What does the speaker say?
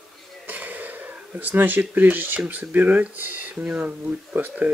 Значит, прежде чем собирать, мне надо будет поставить.